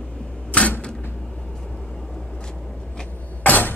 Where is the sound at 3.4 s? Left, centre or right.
Left.